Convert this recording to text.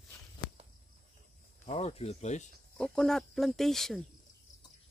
Power to the place. Coconut plantation.